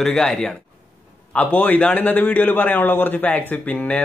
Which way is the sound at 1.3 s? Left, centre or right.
Left.